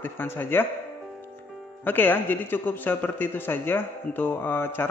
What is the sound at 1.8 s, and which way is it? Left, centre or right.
Speech, left.